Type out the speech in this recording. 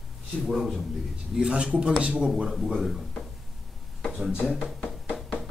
15라고 적으면 되겠지. 이게 40 곱하기 15가 뭐가 될까? 전체?